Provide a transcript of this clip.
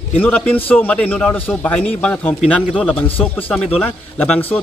Inut apinso mate inut arloso banghini bangkethom pinan kedo labangso pusitame dolang, labangso.